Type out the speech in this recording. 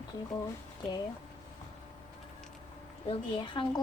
들고 올게요. 여기 한국.